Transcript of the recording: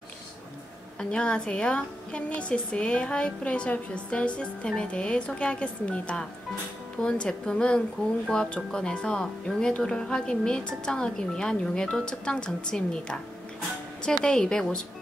안녕하세요. 캠리시스의 high pressure ViewCell 시스템에 대해 소개하겠습니다. 본 제품은 고온고압 조건에서 용해도를 확인 및 측정하기 위한 용해도 측정 장치입니다. 최대 250.